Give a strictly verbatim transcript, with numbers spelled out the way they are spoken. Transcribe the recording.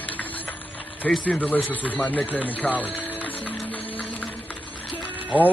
Tasty and delicious was my nickname in college. All